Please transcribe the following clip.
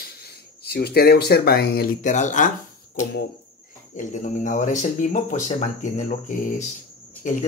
Si ustedes observan en el literal A, como el denominador es el mismo, pues se mantiene lo que es el